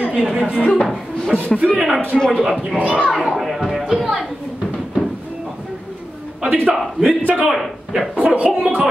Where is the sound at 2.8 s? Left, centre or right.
Right.